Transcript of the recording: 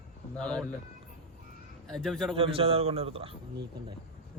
Jamshad കൊണ്ടുനിർത്തടാ. നീക്കണ്ടേ?